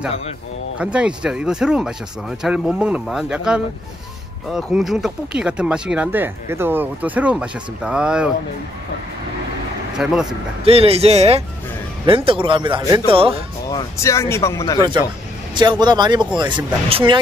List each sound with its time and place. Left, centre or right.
0.7 s speech: centre
10.0 s speech: centre
10.6 s speech: right
13.7 s speech: centre
14.8 s speech: centre